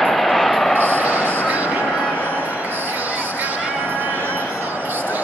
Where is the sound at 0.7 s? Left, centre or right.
Left.